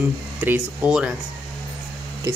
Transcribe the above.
3 horas.